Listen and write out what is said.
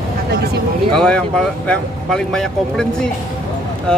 Lagi sibuk. Kalau yang paling banyak komplain sih.